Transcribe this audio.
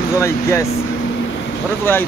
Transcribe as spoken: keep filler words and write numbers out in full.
Zona i gas. Zona.